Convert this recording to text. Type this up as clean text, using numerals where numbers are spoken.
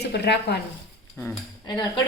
ઉપર રાખવાનું. અને તમારે.